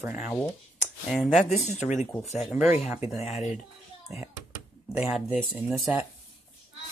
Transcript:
For an owl. And this is a really cool set. I'm very happy that they had this in the set.